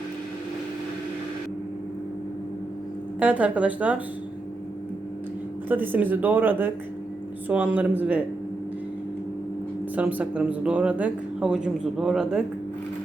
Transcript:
Evet arkadaşlar, patatesimizi doğradık. Soğanlarımızı ve sarımsaklarımızı doğradık. Havucumuzu doğradık.